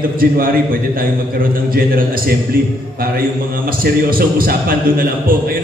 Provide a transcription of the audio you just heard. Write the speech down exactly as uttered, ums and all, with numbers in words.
Of January, pwede tayong magkaroon ng General Assembly para yung mga mas seryosong usapan doon na lang po. Ngayon.